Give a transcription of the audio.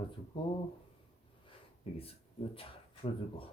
풀어주고 여기서 유착을 풀어주고.